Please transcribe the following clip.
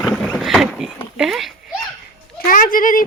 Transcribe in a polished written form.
Charge.